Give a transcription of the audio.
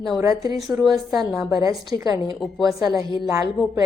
नवरात्री सुरू असताना बऱ्याच ठिकाणी उपवासालाही लाल भोपळ्याची.